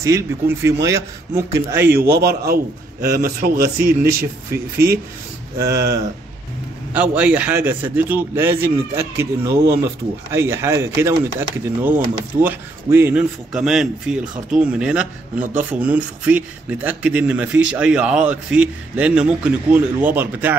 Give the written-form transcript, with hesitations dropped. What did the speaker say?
بيكون فيه مية، ممكن اي وبر أو مسحوق غسيل نشف فيه أو اي حاجة سدته، لازم نتأكد ان هو مفتوح. اي حاجة كده ونتاكد ان هو مفتوح، وننفخ كمان في الخرطوم من هنا، ننضفه وننفخ فيه، نتأكد ان مفيش اي عائق فيه، لأن ممكن يكون الوبر بتاع.